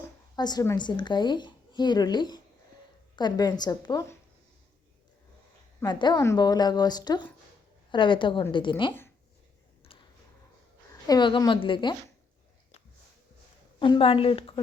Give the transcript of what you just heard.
ಹಸಿರು ಮೆಣಸಿನ್ಕಾಯಿ, ಈರುಳ್ಳಿ, ಕರ್ಬೇವಿನ ಸೊಪ್ಪು ಮತ್ತು ಒಂದು ಬೌಲಾಗುವಷ್ಟು ರವೆ ತೊಗೊಂಡಿದ್ದೀನಿ. ಇವಾಗ ಮೊದಲಿಗೆ ಒಂದು ಬಾಣಲೆ ಇಟ್ಕೊಂಡು.